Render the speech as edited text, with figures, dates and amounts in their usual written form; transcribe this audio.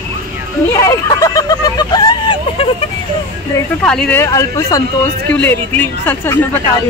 नहीं आएगा। देख तो खाली देर अल्प संतोष क्यों ले रही थी, सच सच में बता रही हूँ।